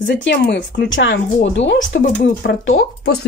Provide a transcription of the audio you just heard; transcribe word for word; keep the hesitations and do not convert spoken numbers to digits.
Затем мы включаем воду, чтобы был проток, после